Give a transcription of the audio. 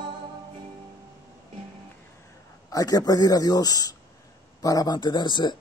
Hay que pedir a Dios para mantenerse.